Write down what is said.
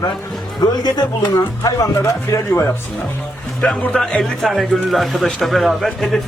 Bölgede bulunan hayvanlara birer yuva yapsınlar. Ben buradan 50 tane gönüllü arkadaşla beraber hedef